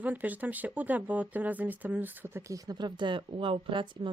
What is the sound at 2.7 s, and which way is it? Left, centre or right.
Speech, right.